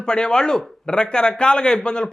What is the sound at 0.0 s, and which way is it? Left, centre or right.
A man's voice, left.